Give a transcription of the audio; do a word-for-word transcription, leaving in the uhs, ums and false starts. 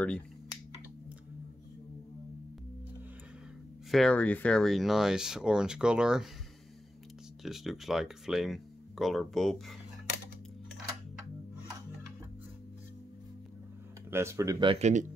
Very, very nice orange color. It just looks like a flame colored bulb. Let's put it back in the